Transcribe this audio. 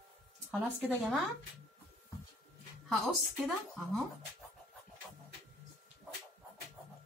خلاص كده يا جماعة، هقص كده اهو.